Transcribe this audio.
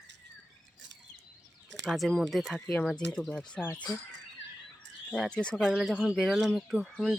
কাজের মধ্যে থাকি, আমার যেহেতু ব্যবসা আছে। তাই আজকে সকালবেলা যখন বেরোলাম একটু আমি।